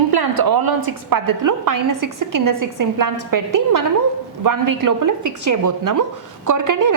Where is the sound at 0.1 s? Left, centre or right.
Right.